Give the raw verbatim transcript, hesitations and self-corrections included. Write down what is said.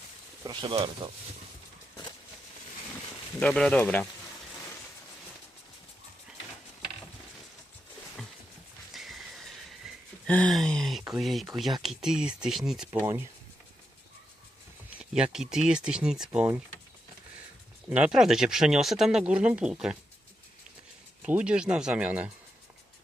Proszę bardzo. Dobra, dobra. Ejku, jejku, jaki ty jesteś nicpoń. Jaki ty jesteś nicpoń. No naprawdę, cię przeniosę tam na górną półkę. Pójdziesz na zamianę.